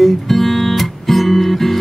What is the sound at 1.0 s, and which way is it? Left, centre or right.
Guitar, centre.